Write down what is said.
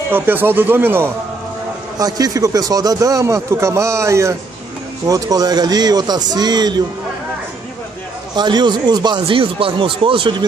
É o pessoal do dominó. Aqui fica o pessoal da dama, Tuca Maia, o outro colega ali, Otacílio. Ali os barzinhos do Parque Moscoso, deixa eu diminuir.